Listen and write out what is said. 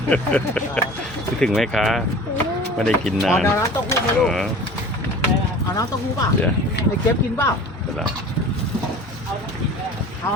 คิดถึงไหมคะ ไม่ได้กินนาน เอาน้ำเต้าหู้มาลูก อ๋อ เอาน้ำเต้าหู้ป่ะ เดี๋ยว ไอ้เก็บกินเปล่า เดี๋ยว เอา